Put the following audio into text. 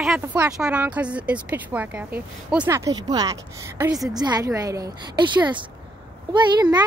I have the flashlight on because it's pitch black out here. Well, it's not pitch black. I'm just exaggerating. It's just, wait, it.